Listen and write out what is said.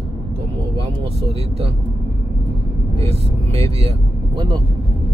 Como vamos ahorita, es media, bueno,